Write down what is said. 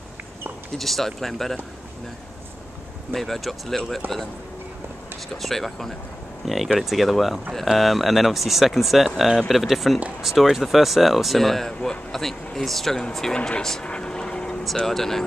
He just started playing better, you know. Maybe I dropped a little bit, but then just got straight back on it. Yeah, you got it together well. Yeah. And then obviously second set, a bit of a different story to the first set, or similar? Yeah, well, I think he's struggling with a few injuries, so I don't know.